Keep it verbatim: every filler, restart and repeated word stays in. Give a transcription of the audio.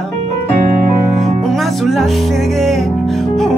Ungazulahleke.